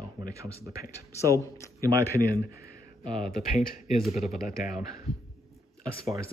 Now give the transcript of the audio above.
When it comes to the paint. So in my opinion, the paint is a bit of a letdown as far as